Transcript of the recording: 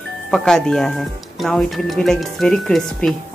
पका दिया है। Now it will be like it's very crispy.